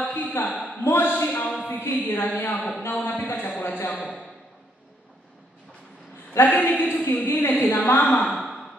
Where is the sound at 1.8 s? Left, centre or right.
Left.